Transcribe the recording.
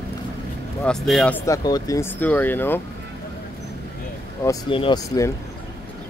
Boss, they are stuck out in store, you know. Yeah. Hustling, hustling.